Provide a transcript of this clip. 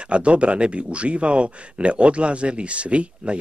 A dobra ne bi uživao, ne odlaze li svi na